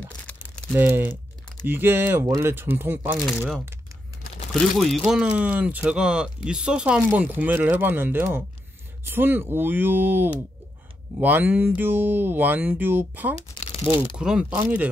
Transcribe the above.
네, 이게 원래 전통 빵이고요. 그리고 이거는 제가 있어서 한번 구매를 해봤는데요. 순우유 완듀팡? 뭐 그런 빵이래요.